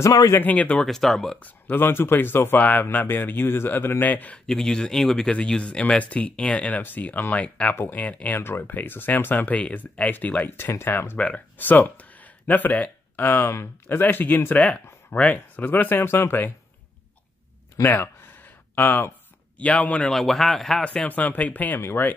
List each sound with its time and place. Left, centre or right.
0.4 s speech: left
0.8 s a man's voice: centre
1.4 s speech: left
4.5 s speech: centre
7.7 s speech: left
11.1 s speech: centre; by 16.3 s left
17.8 s a sound: left
19.6 s speech: centre
20.1 s a man's voice: centre
20.8 s speech: centre